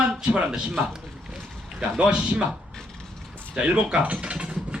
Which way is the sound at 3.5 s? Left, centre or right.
Right.